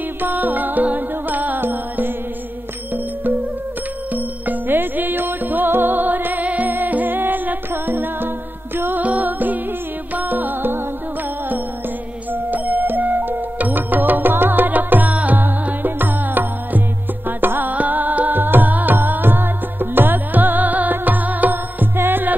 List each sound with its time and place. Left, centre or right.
0.2 s music: right
4.1 s music: right
6.4 s music: right
6.7 s music: right
9.0 s music: right
12.3 s music: right
21.9 s music: right